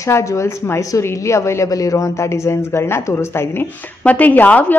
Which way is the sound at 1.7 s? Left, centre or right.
Left.